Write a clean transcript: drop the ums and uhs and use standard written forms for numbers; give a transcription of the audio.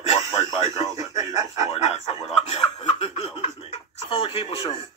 Walked right by girls I've dated before and not said what up. Yeah, that was me. Forward cable show.